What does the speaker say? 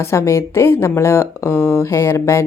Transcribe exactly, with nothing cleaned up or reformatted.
ആ സമയത്ത് നമ്മൾ ഹെയർ ബാൻഡ്.